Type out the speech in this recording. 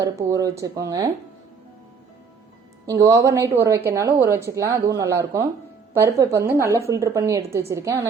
பருப்பு ஊற வச்சுக்கோங்க. நீங்கள் ஓவர் நைட் ஊற வைக்கிறனால ஊற வச்சுக்கலாம், அதுவும் நல்லாயிருக்கும். பருப்பை இப்போ வந்து நல்லா ஃபில்டர் பண்ணி எடுத்து வச்சுருக்கேன். ஆனால்